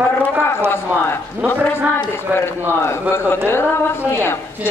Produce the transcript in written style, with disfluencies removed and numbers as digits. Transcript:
В руках вас маю. Ну признайтесь перед мною, ви ходили в Вифлеєм чи